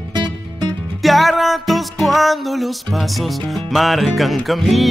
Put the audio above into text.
De a ratos cuando los pasos marcan camino.